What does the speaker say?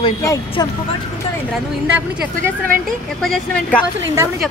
చెంప పట్టుకుంటావేంద్రా నువ్వు? ఇందాక నుంచి ఎక్కువ చేస్తున్నావేంటి? ఎక్కువ చేస్తున్నావేంటి? అసలు ఇందాక నుంచి.